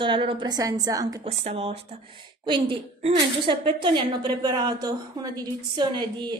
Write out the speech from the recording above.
La loro presenza anche questa volta. Quindi Giuseppe e Tony hanno preparato una diluizione di